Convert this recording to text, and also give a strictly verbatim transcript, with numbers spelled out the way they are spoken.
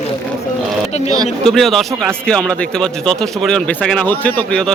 তো প্রিয় দর্শক, আজকে আমরা দেখতে পাচ্ছি যথেষ্ট পরিমাণ বেচাকেনা হচ্ছে। তো প্রিয় দর্শক।